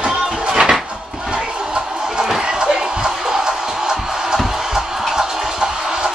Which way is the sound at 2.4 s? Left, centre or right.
Right.